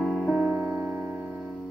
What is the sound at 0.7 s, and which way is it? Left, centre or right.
Music, right.